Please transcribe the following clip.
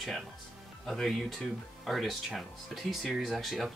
Channels, other YouTube artist channels. But T-Series actually